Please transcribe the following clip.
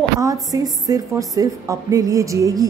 वो आज से सिर्फ और सिर्फ अपने लिए जिएगी।